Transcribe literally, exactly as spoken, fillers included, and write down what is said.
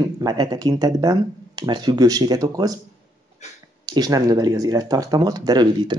Már e tekintetben, mert függőséget okoz, és nem növeli az élettartamot, de rövidíteni.